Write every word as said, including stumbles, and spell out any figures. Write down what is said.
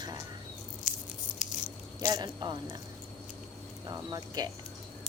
ค่ะ ยอดอ่อนๆนะ เรามาแกะ